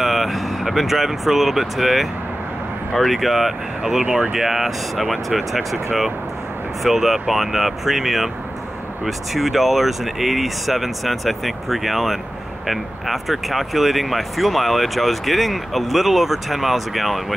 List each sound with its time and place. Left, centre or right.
0.0 s speech: centre
4.0 s speech: right
4.3 s speech: centre